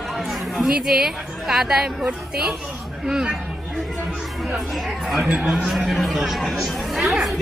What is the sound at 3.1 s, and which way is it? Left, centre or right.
Speech, centre.